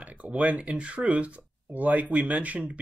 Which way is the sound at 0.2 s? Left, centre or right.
Right.